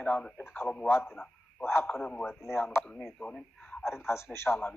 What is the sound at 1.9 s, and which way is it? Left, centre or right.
Speech, centre.